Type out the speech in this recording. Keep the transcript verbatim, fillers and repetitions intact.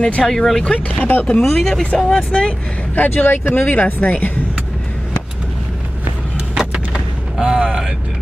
Going to tell you really quick about the movie that we saw last night. How'd you like the movie last night? Uh,